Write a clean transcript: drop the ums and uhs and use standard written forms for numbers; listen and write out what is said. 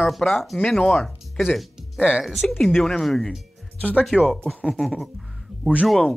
Para menor. Quer dizer, você entendeu, né, meu amiguinho? Então você tá aqui, ó, o João.